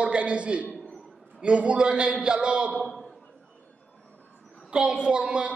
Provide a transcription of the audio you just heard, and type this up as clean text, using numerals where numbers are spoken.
Organisé. Nous voulons un dialogue conforme.